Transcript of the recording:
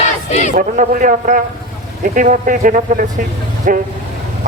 ঘটনাগুলি আমরা ইতিমধ্যেই জেনে ফেলেছি যে।